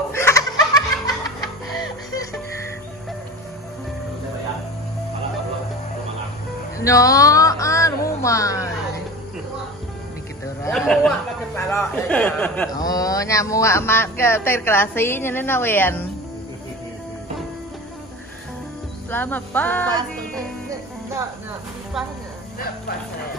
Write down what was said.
No, an umai. Ni kita orang. Oh, nyamu amat ke ter kelasi nya ni nawen. Selamat pagi.